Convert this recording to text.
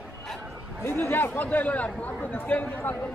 यार कौन यार।